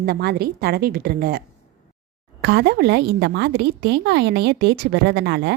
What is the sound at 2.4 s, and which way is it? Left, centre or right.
A woman's voice, right.